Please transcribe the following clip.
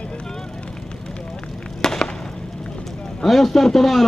A je odstartováno.